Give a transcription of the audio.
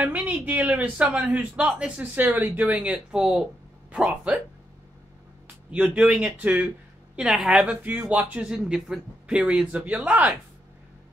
A mini dealer is someone who's not necessarily doing it for profit. You're doing it to, you know, have a few watches in different periods of your life.